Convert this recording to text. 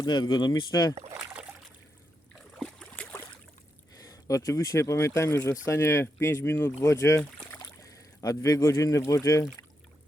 Ergonomiczne. Oczywiście pamiętajmy, że stanie 5 minut w wodzie, a 2 godziny w wodzie.